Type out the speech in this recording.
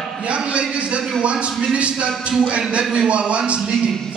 Young ladies that we once ministered to and that we were once leading.